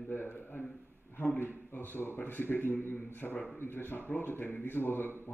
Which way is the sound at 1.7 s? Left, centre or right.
Left.